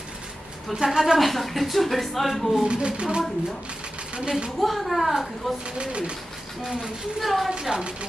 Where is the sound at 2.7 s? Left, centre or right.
Right.